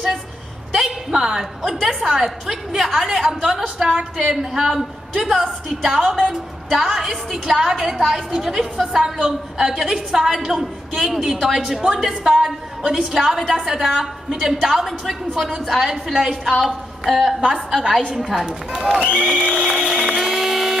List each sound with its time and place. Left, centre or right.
0.7 s a woman's voice: centre
3.6 s a woman's voice: right
4.4 s a woman's voice: centre
12.4 s a woman's voice: centre
18.4 s a woman's voice: centre
19.9 s a sound: centre